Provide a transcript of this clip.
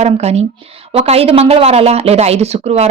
కానీ, ఒక 5 మంగళవారాల లేదా 5 శుక్రవారాలు.